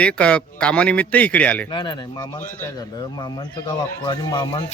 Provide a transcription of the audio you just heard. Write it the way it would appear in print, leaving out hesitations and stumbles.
ते कामानिमित्त इकडे आले. नाही नाही नाही, मामांचं काय झालं, मामांचं गाव अक्कोळ आणि मामांचं.